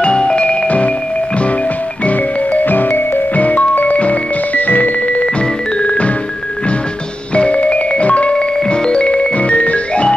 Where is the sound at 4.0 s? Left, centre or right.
Left.